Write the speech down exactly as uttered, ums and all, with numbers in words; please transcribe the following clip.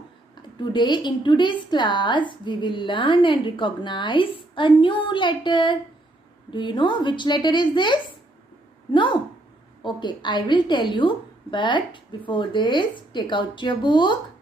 Today in today's class we will learn and recognize a new letter. Do you know which letter is this? No? Okay, I will tell you, but before this, take out your book.